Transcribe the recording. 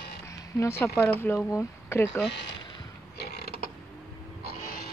Nu o să apară vlogul, cred că.